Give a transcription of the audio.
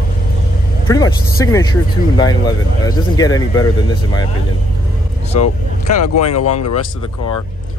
Pretty much signature to 911. It doesn't get any better than this in my opinion. So kind of going along the rest of the car.